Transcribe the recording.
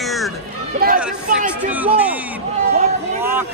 Got a 6-2 lead. Walk.